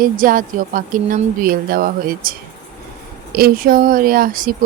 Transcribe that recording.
জাতীয় পাখির নাম দোয়েল দেওয়া হয়েছে। এই শহরে 80।